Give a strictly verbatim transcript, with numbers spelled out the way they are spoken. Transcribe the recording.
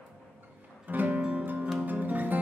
(no speech)